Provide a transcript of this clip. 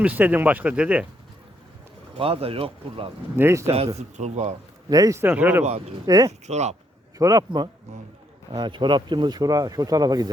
İstedin başka dedi. Var da yok buralarda. Ne istiyorsun? Gelsin çorap. Ne istiyorsun söyle. Çorap var diyor. E? Çorap. Çorap mı? Ha, çorapçımız şu tarafa gidelim.